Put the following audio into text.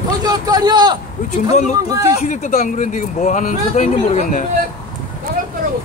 더 좋아할 거 아니야! 전두환 독재 시대 때도 안 그랬는데 이거 뭐 하는 세상인지 모르겠네. 나갈 거라고.